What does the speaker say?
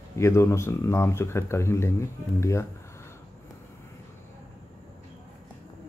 ये दोनों नाम से खैर कर ही लेंगे, इंडिया।